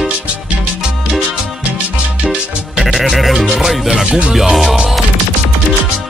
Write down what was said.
El rey de la cumbia.